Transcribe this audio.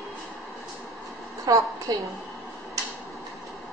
Cloaking.